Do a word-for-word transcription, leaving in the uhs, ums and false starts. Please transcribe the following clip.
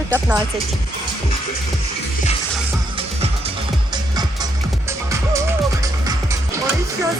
п'ятнадцять. Ой, що.